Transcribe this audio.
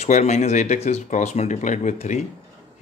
Square minus 8x is cross multiplied with 3.